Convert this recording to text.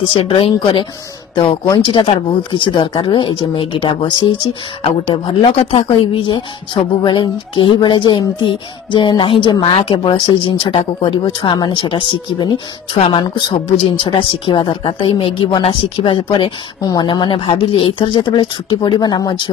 ସେ ଡ୍ରଇଂ କରେ, ତ କଇଁଚିଟା ତାର ବହୁତ କିଛି ଦରକାର ହୁଏ। ଏଇ ଯେ ମ୍ୟାଗିଟା ବସେଇଛି। ଆଉ ଗୋଟେ ଭଲ କଥା କହିବି ଯେ ସବୁବେଳେ କେହି ବେଳେ ଯେ ଏମିତି ଯେ ନାହିଁ ଯେ ମା କେବଳ ସେଇ ଜିନିଷଟାକୁ କରିବ, ଛୁଆମାନେ ସେଟା ଶିଖିବେନି। ଛୁଆମାନଙ୍କୁ ସବୁ ଜିନିଷଟା ଶିଖିବା ଦରକାର। ତ ଏଇ ମ୍ୟାଗି ବନା ଶିଖିବା ପରେ ମୁଁ ମନେ ମନେ ଭାବିଲି, ଏଇଥର ଯେତେବେଳେ ଛୁଟି ପଡ଼ିବ ନା, ମୋ ଝିଅ।